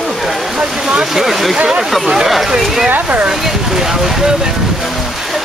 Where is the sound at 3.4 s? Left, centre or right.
Centre.